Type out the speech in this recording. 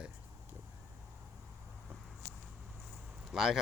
หลายครับ